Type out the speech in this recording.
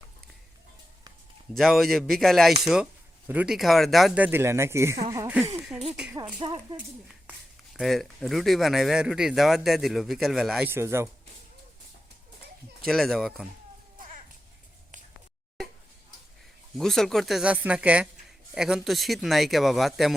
যাও, ওই যে বিকালে আইসো, রুটি খাওয়ার দাওয়াত দিয়ে দিলে নাকি? রুটি বানাইবে, রুটির দাওয়াত দিয়ে দিল, বিকালবেলা আইসো, যাও, চলে যাও এখন। গোসল করতে যাস না কে? এখন তো শীত নাই কে বাবা তেমন।